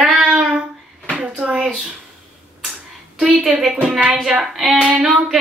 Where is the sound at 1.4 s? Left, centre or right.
Right.